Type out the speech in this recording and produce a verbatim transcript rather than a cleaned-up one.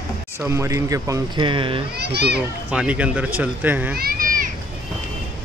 Submarine के पंखे हैं जो पानी के अंदर चलते हैं।